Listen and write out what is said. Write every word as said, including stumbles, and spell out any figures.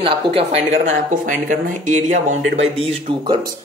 आपको क्या फाइंड करना है, आपको फाइंड करना है area bounded by these two curves.